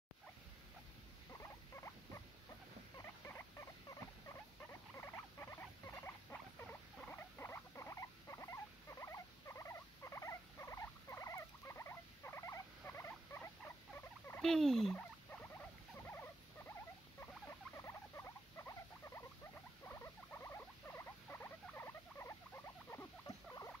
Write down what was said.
Hey.